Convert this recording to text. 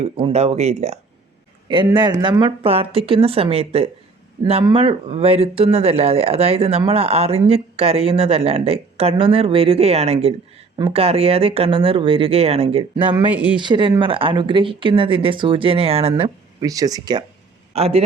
ഉണ്ടാവുകയില്ല. എന്നാൽ നമ്മൾ പ്രാർത്ഥിക്കുന്ന സമയത്ത് നമ്മൾ വരുത്തുന്നതല്ലാതെ, അതായത് നമ്മൾ അറിഞ്ഞ് കരയുന്നതല്ലാണ്ട് കണ്ണുനീർ വരികയാണെങ്കിൽ, നമുക്കറിയാതെ കണ്ണുനീർ വരികയാണെങ്കിൽ നമ്മെ ഈശ്വരന്മാർ അനുഗ്രഹിക്കുന്നതിന്റെ സൂചനയാണെന്ന് വിശ്വസിക്കാം. അതിന്.